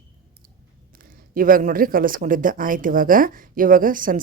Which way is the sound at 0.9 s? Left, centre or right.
Right.